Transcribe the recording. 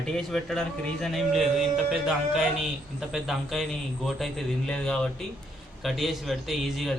Cut చేసి పెట్టడానికి reason ఏం లేదు. ఇంత పెద్ద వంకాయని గోట్ అయితే తినలేదు కాబట్టి కట్ చేసి పెడితే ఈజీగా.